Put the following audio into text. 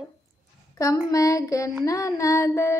कम्मै गन्ना नादर।